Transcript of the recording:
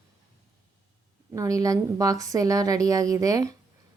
ನೋಡಿ, lunch box ಎಲ್ಲ ರೆಡಿಯಾಗಿದೆ.